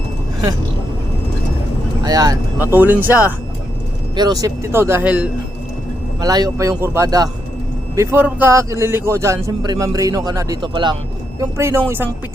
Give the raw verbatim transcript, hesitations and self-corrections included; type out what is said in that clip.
Ayan, matulin siya. Pero safety to dahil malayo pa yung kurbada. Before ka liliko dyan, siyempre mamreno ka na dito pa lang. Yung preno isang.